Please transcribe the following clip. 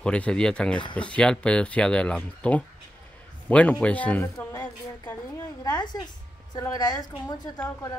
Por ese día tan especial, pero se adelantó. Bueno, pues. Ya lo tomé el día del cariño y gracias. Se lo agradezco mucho de todo corazón.